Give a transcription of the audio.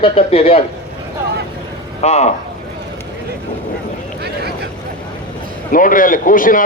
ಎದ್ಯಾಗ. ಹಾ, ನೋಡ್ರಿ ಅಲ್ಲಿ ಕೂಸಿನ.